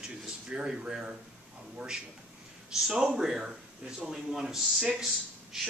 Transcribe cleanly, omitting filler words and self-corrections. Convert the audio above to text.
To this very rare warship. So rare that it's only one of 6 ships.